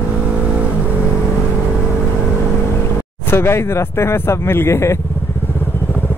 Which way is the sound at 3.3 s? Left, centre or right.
Left.